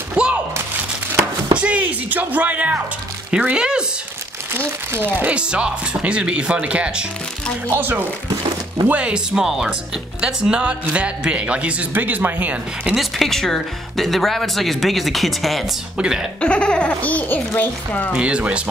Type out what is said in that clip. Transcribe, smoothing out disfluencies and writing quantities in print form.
Whoa! Jeez, he jumped right out. Here he is. He's cute. He's soft. He's going to be fun to catch. Okay. Also, way smaller. That's not that big. He's as big as my hand. In this picture, the rabbit's as big as the kids' heads. Look at that. He is way small. He is way small.